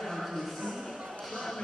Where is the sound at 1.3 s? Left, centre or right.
Centre.